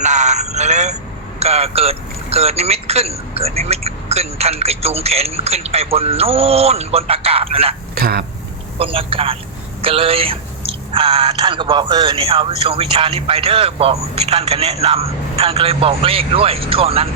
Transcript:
นาแล้วก็เกิดนิมิตขึ้น เกิดนิมิตขึ้น ท่านก็จูงแขนขึ้นไปบนนู่นบนอากาศนั่นนะ ครับ บนอากาศก็เลย ท่านก็บอกเออนี่เอาวิชงวิชานี้ไปเด้อบอกท่านก็แนะนำท่านก็เลยบอกเลขด้วย ช่วงนั้น